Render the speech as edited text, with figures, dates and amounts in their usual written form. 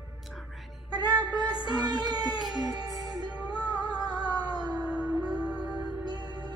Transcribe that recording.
Alrighty. Oh, look at the kids.